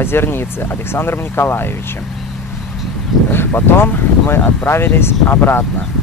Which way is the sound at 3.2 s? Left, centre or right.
Left.